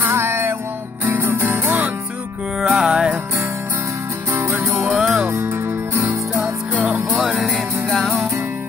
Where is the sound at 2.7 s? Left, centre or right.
Centre.